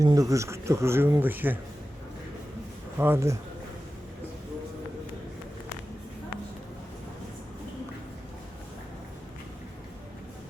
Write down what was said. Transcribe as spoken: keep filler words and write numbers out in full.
bin dokuz yüz kırk dokuz yılındaki hali.